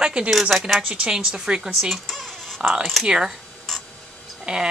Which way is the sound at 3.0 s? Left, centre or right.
Centre.